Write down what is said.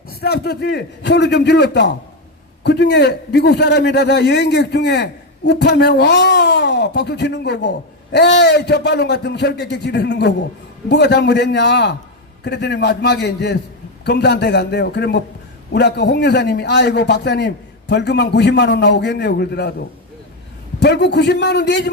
Stop the steal 소리 좀 질렀다. 그 중에 미국 사람이라다 여행객 중에 우파면 와 박수 치는 거고, 에이 저 발론 같으면 설객객 지르는 거고, 뭐가 잘못했냐. 그랬더니 마지막에 이제 검사한테 간대요. 그래 뭐 우리 아까 홍 여사님이 아이고 박사님 벌금만 90만 원 나오겠네요 그러더라도 벌금 90만 원 내지.